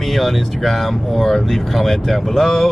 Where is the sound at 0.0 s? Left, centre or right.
Centre.